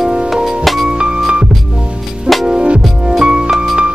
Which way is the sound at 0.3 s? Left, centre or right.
Centre.